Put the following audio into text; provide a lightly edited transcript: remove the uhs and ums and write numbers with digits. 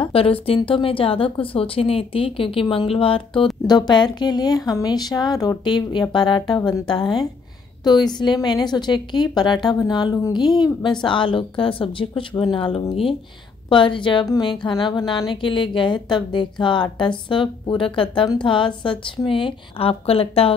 पर उस दिन तो मैं ज़्यादा कुछ सोची नहीं थी, क्योंकि मंगलवार तो दोपहर के लिए हमेशा रोटी या पराठा बनता है, तो इसलिए मैंने सोचा कि पराठा बना लूँगी, बस आलू का सब्जी कुछ बना लूँगी। पर जब मैं खाना बनाने के लिए गए तब देखा आटा सब पूरा ख़त्म था। सच में आपको लगता।